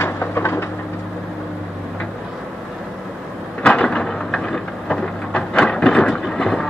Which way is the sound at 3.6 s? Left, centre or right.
Centre.